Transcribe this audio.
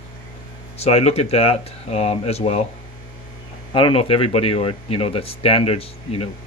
So I look at that as well. I don't know if everybody or, you know, the standards, you know,